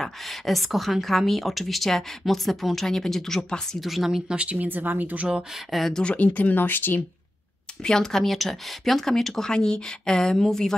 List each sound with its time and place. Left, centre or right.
0.0 s a woman's voice: centre
3.8 s speech: centre
4.3 s speech: right
4.6 s speech: right
5.7 s speech: centre
6.0 s speech: left
7.8 s speech: centre